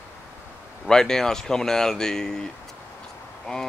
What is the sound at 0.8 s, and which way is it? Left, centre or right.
Speech, centre.